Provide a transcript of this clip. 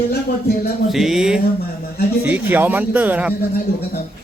สีเขียวมันเตอร์นะครับ ให้ดูนะครับ